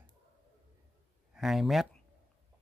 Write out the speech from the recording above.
2 mét.